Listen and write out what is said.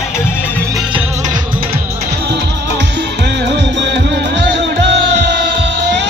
मैं हूँ।